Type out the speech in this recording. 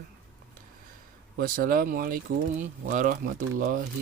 Wassalamualaikum warahmatullahi.